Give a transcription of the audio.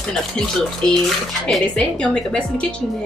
And a pinch of egg. Hey, they say if you don't make a mess in the kitchen,